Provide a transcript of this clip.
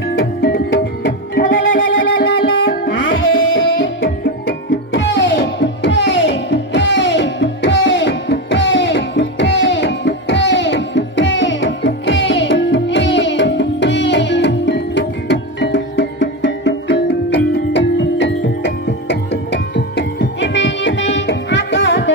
(no speech)